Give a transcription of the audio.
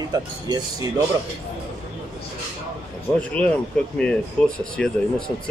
Pitat, jesi dobro? Pa baš gledam kak mi je kosa sjeda, imao sam.